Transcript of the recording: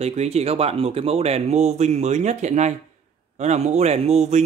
Tới quý anh chị các bạn một cái mẫu đèn Moving mới nhất hiện nay. Đó là mẫu đèn Moving.